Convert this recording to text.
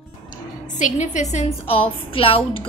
Significance of cloud.